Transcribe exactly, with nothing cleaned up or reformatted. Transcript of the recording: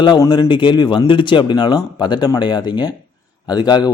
ஒன்று ரெண்டு கேள்வி வந்துடுச்சு அப்படின்னாலும் பதட்டம் அடையாதீங்க. அதுக்காக.